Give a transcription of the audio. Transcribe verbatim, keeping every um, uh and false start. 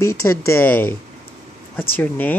Today. What's your name?